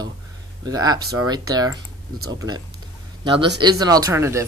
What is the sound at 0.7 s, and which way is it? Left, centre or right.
Speech, centre.